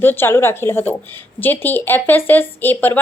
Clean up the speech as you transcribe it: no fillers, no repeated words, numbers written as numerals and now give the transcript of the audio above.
ચાલુ રાખેલ હતો, જેથી એફએસએસ એ પરવાનગી.